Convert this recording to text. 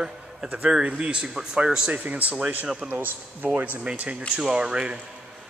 At the very least, you can put fire safing insulation up in those voids and maintain your 2-hour rating.